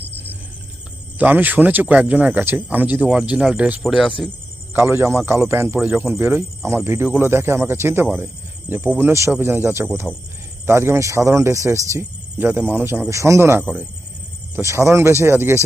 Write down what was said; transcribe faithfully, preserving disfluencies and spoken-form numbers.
তো আমি শুনেছি কয়েকজনের কাছে, আমি যদি অরিজিনাল ড্রেস পরে আসি, কালো জামা কালো প্যান্ট পরে যখন বেরোই, আমার ভিডিওগুলো দেখে আমাকে চিনতে পারে যে প্রবীণের শপে যেন যাচ্ছে কোথাও। তা আজকে আমি সাধারণ ড্রেসে এসেছি যাতে মানুষ আমাকে সন্দেহ না করে। তো সাধারণ বেশে আজকে এসে।